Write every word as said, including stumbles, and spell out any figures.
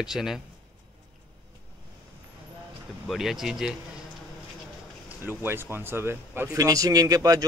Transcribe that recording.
Collection है, तो बढ़िया चीज़ है, लुक वाइज कौन सा है और फिनिशिंग इनके पास जो।